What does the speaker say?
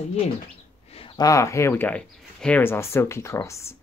You. Ah, here we go. Here is our Silky Cross.